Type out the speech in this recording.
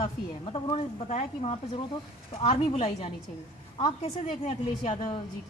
काफ़ी है, मतलब उन्होंने बताया कि वहाँ पर ज़रूरत हो तो आर्मी बुलाई जानी चाहिए। आप कैसे देख रहे हैं अखिलेश यादव जी?